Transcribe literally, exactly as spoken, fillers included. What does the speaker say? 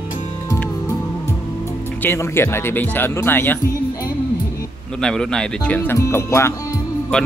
Trên con khiển này thì mình sẽ ấn nút này nhé, nút này và nút này để chuyển sang cổng quang. Còn